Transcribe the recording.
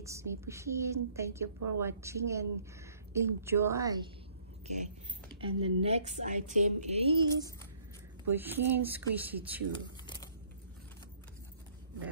It's me, Pushin. Thank you for watching and enjoy. Okay, and the next item is Pusheen Squishy 2.